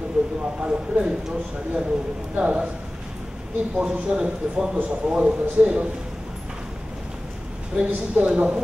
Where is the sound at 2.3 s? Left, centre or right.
Right.